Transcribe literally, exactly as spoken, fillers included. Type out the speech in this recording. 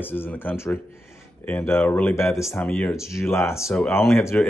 In the country, and uh, really bad this time of year. It's July, so I only have to do it.